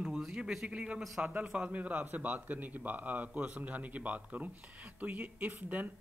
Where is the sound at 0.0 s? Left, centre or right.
Centre.